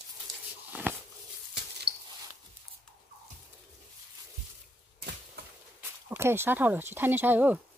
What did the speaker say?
Ok, sab dhau lawm, tsis thaij nej saib.